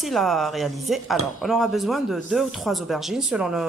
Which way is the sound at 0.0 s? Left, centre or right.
Centre.